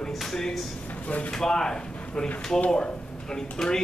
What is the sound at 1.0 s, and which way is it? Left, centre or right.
Speech, left.